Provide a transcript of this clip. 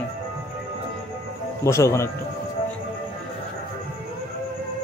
বসো ওখানে একটু।